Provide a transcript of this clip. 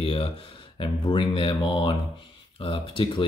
here and bring them on, particularly.